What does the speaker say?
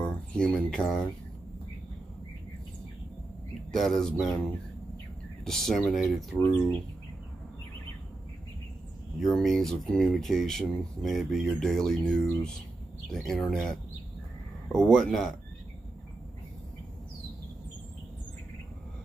Humankind that has been disseminated through your means of communication, may it be your daily news, the internet, or whatnot.